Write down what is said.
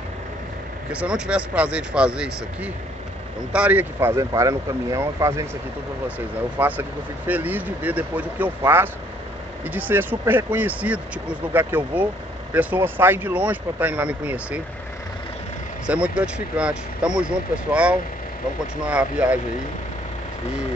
Porque se eu não tivesse prazer de fazer isso aqui, eu não estaria aqui fazendo, parando o caminhão e fazendo isso aqui tudo pra vocês, né? Eu faço aqui que eu fico feliz de ver depois o que eu faço e de ser super reconhecido, tipo, nos lugares que eu vou, pessoas saem de longe pra estar indo lá me conhecer. Isso é muito gratificante. Tamo junto, pessoal. Vamos continuar a viagem aí. E